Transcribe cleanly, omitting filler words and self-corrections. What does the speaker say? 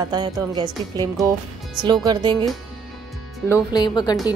आता है तो हम गैस की फ्लेम को स्लो कर देंगे। लो फ्लेम पर कंटिन्यू।